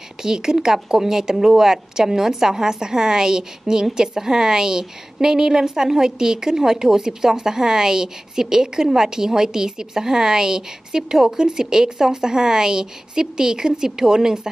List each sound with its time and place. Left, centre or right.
0.2 s a woman's voice: right